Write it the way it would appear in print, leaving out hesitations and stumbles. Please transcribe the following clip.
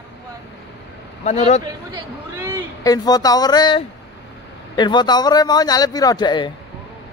Menurut info tower mau nyalip piro dek?